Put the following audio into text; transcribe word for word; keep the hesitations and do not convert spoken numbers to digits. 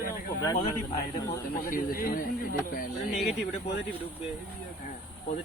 Positive ভাই, এটা positive, negative, এটা পজিটিভ ঢুকবে। হ্যাঁ।